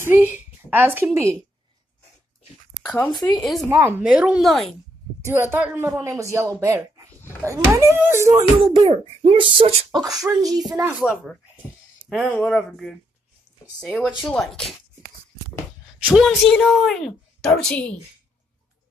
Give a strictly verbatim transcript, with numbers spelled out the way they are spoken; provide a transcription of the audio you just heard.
As can be. Comfy is my middle name. Dude, I thought your middle name was Yellow Bear. My name is not Yellow Bear. You're such a cringy FNAF lover. And whatever, dude. Say what you like. twenty-nine thirteen.